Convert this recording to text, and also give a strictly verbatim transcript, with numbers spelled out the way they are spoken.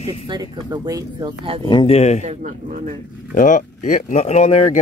Excited because the weight feels heavy. Yeah. There's nothing on there. Oh, yep, nothing on there again.